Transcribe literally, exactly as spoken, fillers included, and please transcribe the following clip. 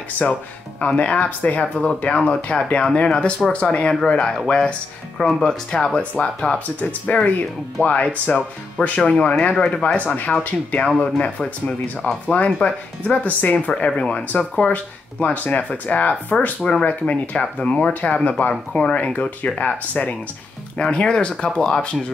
So on the apps, they have the little download tab down there. Now this works on Android, iOS, Chromebooks, tablets, laptops. It's, it's very wide, so we're showing you on an Android device on how to download Netflix movies offline, but it's about the same for everyone. So of course, launch the Netflix app. First, we're gonna recommend you tap the More tab in the bottom corner and go to your app settings. Now in here, there's a couple options.